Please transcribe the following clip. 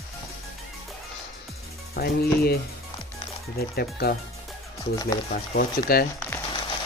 Finally ये red tape का shoes मेरे पास पहुंच चुका है।